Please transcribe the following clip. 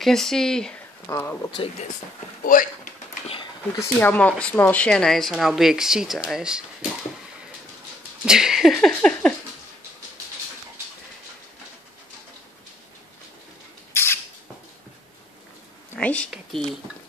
You can see, oh, we'll take this. Wait. You can see how small Shanna is and how big Sita is. Hi, Scotty.